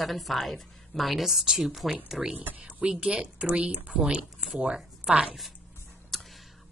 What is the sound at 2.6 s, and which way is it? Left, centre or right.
Speech, right.